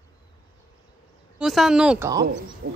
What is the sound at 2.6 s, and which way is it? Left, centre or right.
Speech, right.